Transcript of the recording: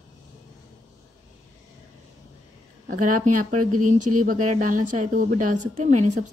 अगर आप यहाँ पर ग्रीन चिली वगैरह डालना चाहें तो वो भी डाल सकते हैं। मैंने सबसे